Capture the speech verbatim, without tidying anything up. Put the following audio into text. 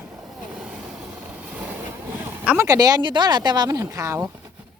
เอามันกระแดงอยู่ตัวละแต่ว่ามันหันขาว